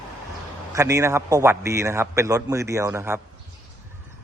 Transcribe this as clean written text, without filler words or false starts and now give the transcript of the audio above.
คันนี้นะครับประวัติดีนะครับ เป็นรถมือเดียวนะครับ